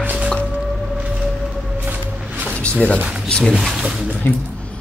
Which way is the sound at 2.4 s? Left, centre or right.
Left.